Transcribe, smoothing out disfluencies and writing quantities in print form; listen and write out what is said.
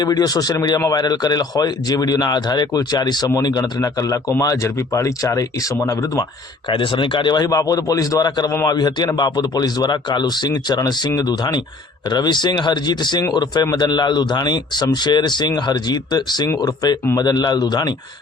Video social મીડિયામાં viral કરેલ હોય, જે વિડીયોના આધારે કુલ ચાર ઇસમોની ગણતરીના કલાકોમાં ઝડપી પાડી ચારેય ઇસમોના વિરુદ્ધમાં કાયદેસરની કાર્યવાહી બાપોદ પોલીસ દ્વારા કરવામાં આવી હતી. અને બાપોદ પોલીસ દ્વારા કાલુસિંહ ચરણસિંહ દુધાણી, રવિસિંહ હરજીતસિંહ ઉર્ફે મદનલાલ દુધાણી, શમશેરસિંહ હરજીતસિંહ ઉર્ફે મદનલાલ દુધાણી.